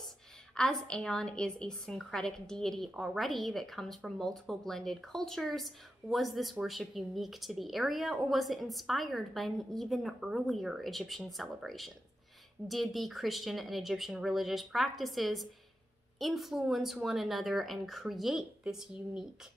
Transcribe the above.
As Aon is a syncretic deity already that comes from multiple blended cultures, was this worship unique to the area, or was it inspired by an even earlier Egyptian celebration? Did the Christian and Egyptian religious practices influence one another and create this unique